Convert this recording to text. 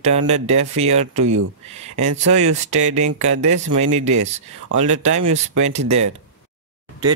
Turned a deaf ear to you. And so you stayed in Kadesh many days, all the time you spent there. They